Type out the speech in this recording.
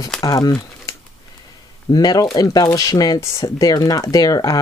Metal embellishments. They're not, they're